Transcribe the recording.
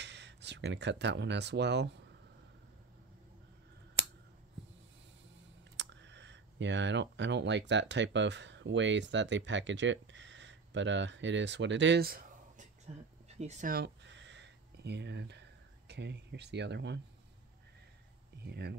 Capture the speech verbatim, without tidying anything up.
So we're gonna cut that one as well. Yeah, I don't I don't like that type of way that they package it, but uh, it is what it is. Take that piece out, and okay, here's the other one. And